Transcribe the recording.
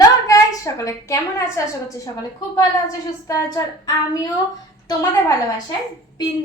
Guys, সকলে কেমন আছো? আশা করছি সকলে খুব ভালো আছে, সুস্থ আছে। আর আমিও তোমাদের ভালোবাসায়।